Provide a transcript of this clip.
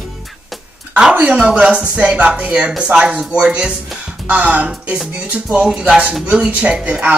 I really don't know what else to say about the hair besides it's gorgeous. It's beautiful. You guys should really check them out.